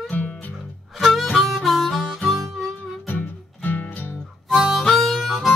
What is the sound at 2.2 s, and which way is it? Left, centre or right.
Music, centre.